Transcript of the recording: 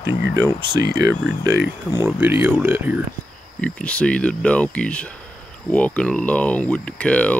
You don't see every day. I'm gonna video that here. You can see the donkeys walking along with the cows.